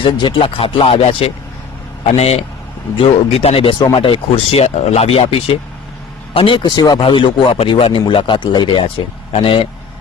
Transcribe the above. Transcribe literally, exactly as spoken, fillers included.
જેટલા ખાટલા આવ્યા છે અને જો ગીતાને બેસવા માટે એક ખુરશી લાવી આપી છે. અનેક સેવાભાવી લોકો આ પરિવારની મુલાકાત લઈ રહ્યા છે અને.